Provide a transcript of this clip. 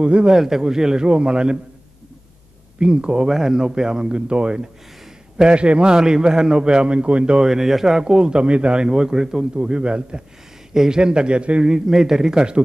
Hyvältä, kun siellä suomalainen pinkoo vähän nopeammin kuin toinen. Pääsee maaliin vähän nopeammin kuin toinen ja saa kultamitalin, voiko se tuntuu hyvältä? Ei sen takia, että se meitä rikastuttaa.